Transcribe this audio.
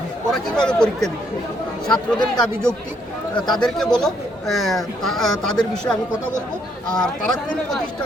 ওরা কীভাবে পরীক্ষা দিবে? ছাত্রদের দাবি যৌক্তিক, তাদেরকে বলো, তাদের বিষয়ে আমি কথা বলবো। আর তারা কোন প্রতিষ্ঠান।